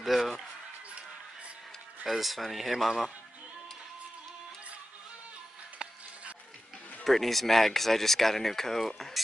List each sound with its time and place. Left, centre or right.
0.0 s basketball bounce: centre
2.0 s speech: centre
5.8 s music: right
7.1 s speech: centre